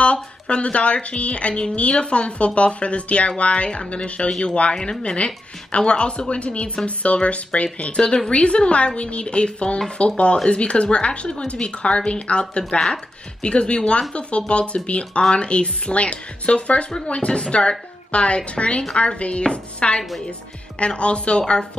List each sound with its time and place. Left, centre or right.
0.0 s speech: left